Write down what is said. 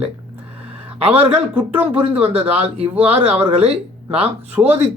அவர்கள் குற்றம் புரிந்து வந்ததால் இவ்வாறு அவர்களை நாம் சோதித்தோம்.